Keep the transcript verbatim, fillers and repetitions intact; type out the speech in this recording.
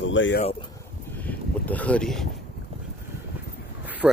The layout with the hoodie.